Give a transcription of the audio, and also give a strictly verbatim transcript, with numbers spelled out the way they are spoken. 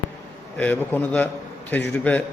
E, bu konuda tecrübe.